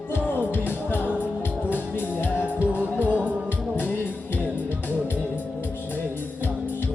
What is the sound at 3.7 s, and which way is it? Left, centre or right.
Music, left.